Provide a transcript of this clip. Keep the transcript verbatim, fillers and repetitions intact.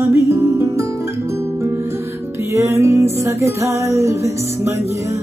Mí. Piensa que tal vez mañana.